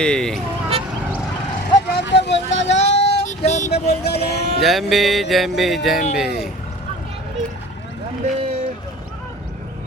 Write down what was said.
Jay Ambe, Jay Ambe, Jay Ambe.